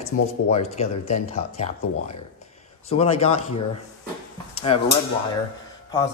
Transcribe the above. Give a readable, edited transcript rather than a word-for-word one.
Multiple wires together, then tap the wire. So what I got here, I have a red wire, positive.